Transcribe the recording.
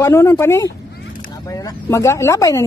Ano nun pa ni? Labay na. Labay na.